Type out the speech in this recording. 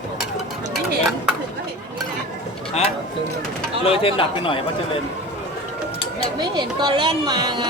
ไม่เห็นถึงก็เห็นตรงนี้นะ ฮะ เลยเทนดักไปหน่อยพัชเรน แบบไม่เห็นตอนแล่นมาไง